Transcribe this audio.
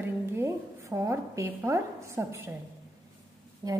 करेंगे for paper substrate. यानी।